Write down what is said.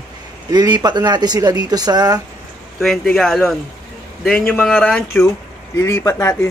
Ililipat na natin sila dito sa 20 gallon. Then yung mga ranchu, lilipat natin.